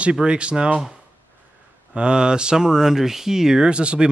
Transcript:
Brakes now. Somewhere under here. This will be